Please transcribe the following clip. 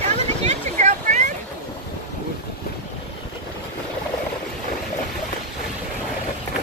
Coming to get you, girlfriend.